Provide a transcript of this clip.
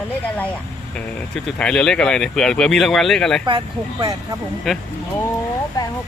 เลขอะไรอ่ะ เออชุดสุดท้ายเหลือเลขอะไรเนี่ยเผื่อมีรางวัลเลขอะไร 868ครับผม โอ้8 6